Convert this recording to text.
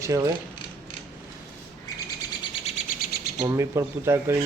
છે હવે. મમ્મી પણ પૂજા કરી.